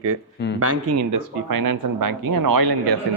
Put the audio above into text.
Banking industry, finance and banking and oil and gas.